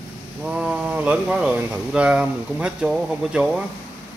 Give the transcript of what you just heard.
Nó lớn quá rồi, mình thử ra mình cũng hết chỗ, không có chỗ á.